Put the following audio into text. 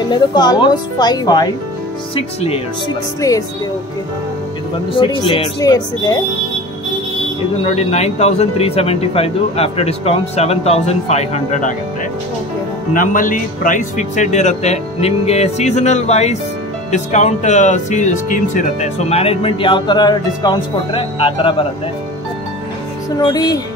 ಎಲ್ಲದಕ್ಕೂ almost 5 5 6 layers. 6 layers ಇದೆ. Okay. ಇದು ಬಂದು 6 ಲೇಯರ್ಸ್. 6 ಲೇಯರ್ಸ್ ಇದೆ. ಇದು ನೋಡಿ, 9375, after discount 7500 ಆಗುತ್ತೆ. ನಮ್ಮಲ್ಲಿ ಪ್ರೈಸ್ ಫಿಕ್ಸೆಡ್ ಇರುತ್ತೆ. ನಿಮಗೆ seasonal wise discount schemes ಇರುತ್ತೆ. ಸೊ ಮ್ಯಾನೇಜ್ಮೆಂಟ್ ಯಾವ ತರ ಡಿಸ್ಕೌಂಟ್ಸ್ ಕೊಟ್ರೆ ಆ ತರ ಬರುತ್ತೆ. ಸೊ ನೋಡಿ.